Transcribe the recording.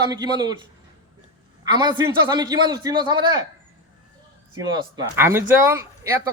আমি কি মানুষ? আমার চিনছস আমি কি মানুষ? চিনস আমারে? চিনস না। আমি যেমন এত।